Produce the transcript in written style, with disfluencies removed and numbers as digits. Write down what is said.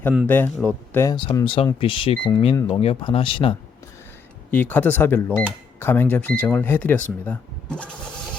현대, 롯데, 삼성, BC, 국민, 농협, 하나, 신한 이 카드사별로 가맹점 신청을 해드렸습니다.